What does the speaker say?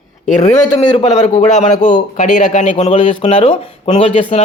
29 రూపాయల వరకు కూడా మనకు కడి రకాన్ని కొనుగోలు చేస్తున్నారు.